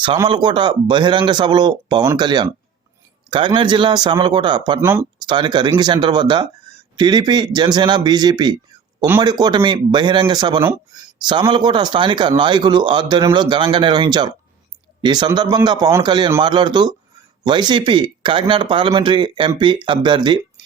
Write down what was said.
సామర్లకోట బహిరంగ సభలో పవన్ కళ్యాణ్. కాకినాడ జిల్లా సామర్లకోట పట్టణం స్థానిక రింగ్ సెంటర్ వద్ద టీడీపీ, జనసేన, బీజేపీ ఉమ్మడి కూటమి బహిరంగ సభను సామర్లకోట స్థానిక నాయకులు ఆధ్వర్యంలో ఘనంగా నిర్వహించారు. ఈ సందర్భంగా పవన్ కళ్యాణ్ మాట్లాడుతూ, YCP Kakinada parliamentary MP అభ్యర్థి.